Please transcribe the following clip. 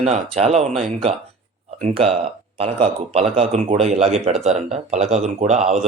చాలా ఉన్నాయి. ఇంకా ఇంకా పలకాకును కూడా ఇలాగే పెడతారంట. పలకాకును కూడా.